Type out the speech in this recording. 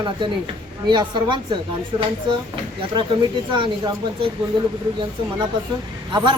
नात्याने मी या सर्वांचं, दानशूरांचं, यात्रा कमिटीचं आणि ग्रामपंचायत गोंदवले बुद्रुक यांचं मनापासून आभार.